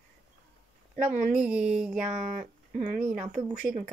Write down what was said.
Là, mon nez, il est un peu bouché, donc.